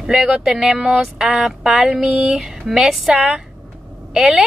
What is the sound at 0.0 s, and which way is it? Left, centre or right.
Speech, centre.